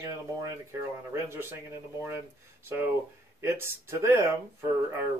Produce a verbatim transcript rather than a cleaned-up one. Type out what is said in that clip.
In the morning, the Carolina Wrens are singing in the morning. So it's to them, for our